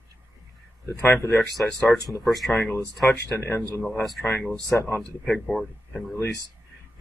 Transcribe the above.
The time for the exercise starts when the first triangle is touched and ends when the last triangle is set onto the pegboard and released.